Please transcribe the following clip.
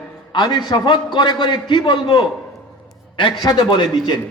আমি শপথ করে করে কি বলবো একসাথে বলে দিচ্ছেন।